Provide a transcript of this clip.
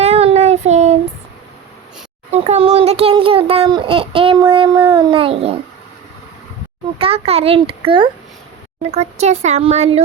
ఉన్నాయి ఫ్రెండ్స్. ఇంకా ముందుకెళ్ళి చూద్దాం ఏమేమో ఉన్నాయి. ఇంకా కరెంట్కు వచ్చే సామాన్లు.